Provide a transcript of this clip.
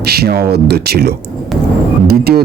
সীমাবদ্ধ ছিল। দ্বিতীয়।